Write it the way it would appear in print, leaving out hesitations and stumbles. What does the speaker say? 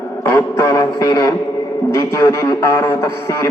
উক্ত মাহফিলে দ্বিতীয় দিন আরো তাফসীর।